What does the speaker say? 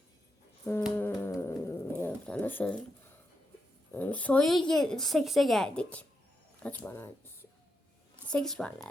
Bir tane söz. Soyu 8'e geldik. Kaç puan? 8 puan geldi.